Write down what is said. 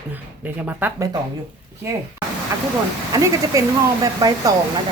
นะ เดี๋ยวจะมาตัดใบตองอยู่ โอเค อ่ะทุกคน อันนี้ก็จะเป๋นห่อแบบใบตองนะเจ้า